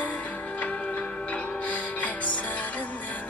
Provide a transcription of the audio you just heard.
햇살은 내.